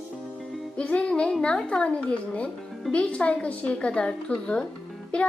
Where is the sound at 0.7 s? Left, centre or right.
Left.